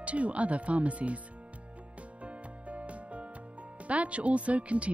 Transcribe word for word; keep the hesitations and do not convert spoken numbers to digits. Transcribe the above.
Two other pharmacies. Batch also continues.